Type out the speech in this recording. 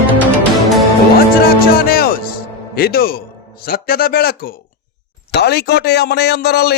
Vajraksha news, ಇದು ಸತ್ಯದ ಬೆಳಕು. ತಾಳಿಕೋಟೆಯ ಮನೆಯೊಂದರಲ್ಲಿ.